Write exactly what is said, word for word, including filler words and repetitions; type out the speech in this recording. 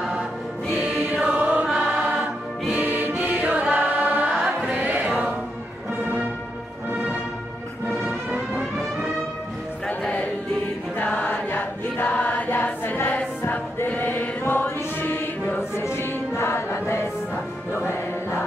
Di Roma, il Dio la creò. Fratelli d'Italia, d'Italia sei testa, del municipio sei cinta la testa, dov'è la